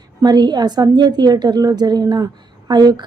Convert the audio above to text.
మరి ఆ సంధ్య థియేటర్లో జరిగిన ఆ యొక్క.